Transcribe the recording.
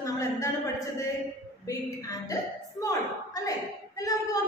നമ്മൾ എന്താണ് പഠിച്ചത്? Big and small അല്ലേ? എല്ലാവർക്കും.